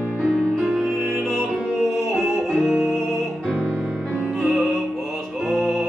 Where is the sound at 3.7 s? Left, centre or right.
Centre.